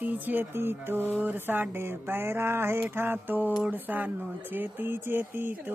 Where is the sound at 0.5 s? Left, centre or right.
Right.